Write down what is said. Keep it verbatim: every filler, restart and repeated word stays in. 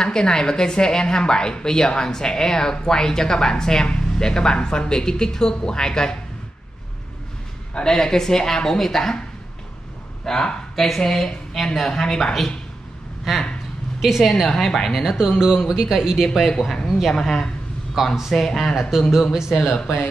Cây này và cây xê en hai mươi bảy, bây giờ Hoàng sẽ quay cho các bạn xem để các bạn phân biệt cái kích thước của hai cây. Ở đây là cây xê a bốn mươi tám. Đó, cây xê en hai mươi bảy ha. Cái xê en hai mươi bảy này nó tương đương với cái cây i đê pê của hãng Yamaha, còn xê a là tương đương với xê lờ pê.